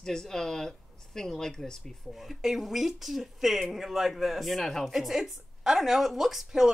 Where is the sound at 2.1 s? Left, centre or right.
Centre.